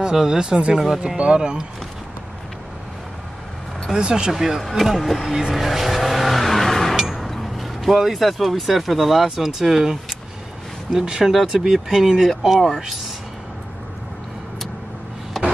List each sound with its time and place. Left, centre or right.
0.0 s speech: centre
1.0 s speech: right
4.0 s speech: centre
4.3 s speech: centre
7.0 s a sound: centre
7.2 s speech: centre
15.3 s a sound: centre